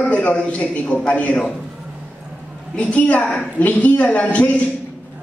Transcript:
De Lorenzetti, compañero. Liquida el ANSES.